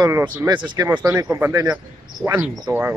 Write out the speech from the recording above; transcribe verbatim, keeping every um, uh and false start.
Los meses que hemos tenido con pandemia, ¿cuánto han